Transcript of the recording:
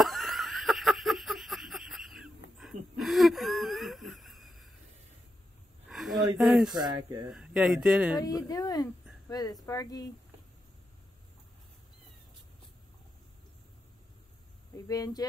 Well, he did crack it. Yeah, he didn't. What are you doing with it, Sparky? Are you being